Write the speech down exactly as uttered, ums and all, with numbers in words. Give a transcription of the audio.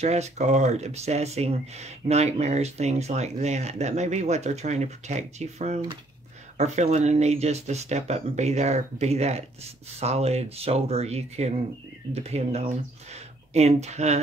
Stress card, obsessing, nightmares, things like that. That may be what they're trying to protect you from. Or feeling the need just to step up and be there, be that solid shoulder you can depend on in time.